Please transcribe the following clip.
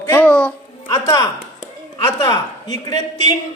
हो. आता इकडे तीन.